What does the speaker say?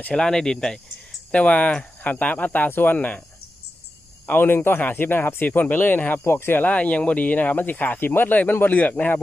เชื้อราในดินได้แต่ว่าขันตามอัตราส่วนน่ะ เอา1 ต่อ 50นะครับฉีดพ่นไปเลยนะครับ พวกเชื้อราอิหยังบ่ดีนะครับ มันสิขาถิ่มหมดเลยมันบ่เลือกนะครับ